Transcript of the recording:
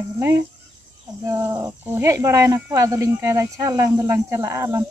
ᱵᱚᱞᱮ᱾ ᱟᱫᱚ ᱠᱚ ᱦᱮᱡ ᱵᱟᱲᱟᱭᱮᱱᱟ ᱠᱚ, ᱟᱫᱚᱞᱤᱧ ᱚᱱᱠᱟᱭᱮᱫᱟ, ᱟᱪᱪᱷᱟ, ᱟᱞᱟᱝ ᱫᱚᱞᱟᱝ ᱪᱟᱞᱟᱜᱼᱟ, ᱟᱞᱟᱝ᱾